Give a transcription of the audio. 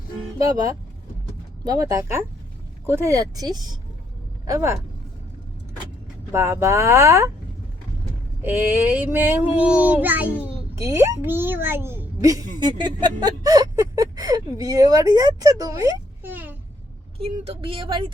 বাবা, বাবা তাকা, কোথায় যাচ্ছিস বাবা? বাবা, এই মেহু। কি বিয়ে বাড়ি যাচ্ছ তুমি? কিন্তু বিয়ে বাড়িতে।